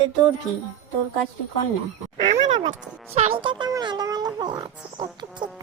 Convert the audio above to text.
তোর কি? তোর কাজ তুই কর না। আমার আবার কি? শাড়িটা কেমন এলোমেলো হয়ে আছে, একটু ঠিক।